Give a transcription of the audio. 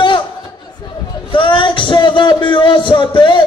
Τα έξοδα μειώσατε.